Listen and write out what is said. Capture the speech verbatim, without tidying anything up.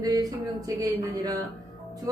생명책에 있느니라.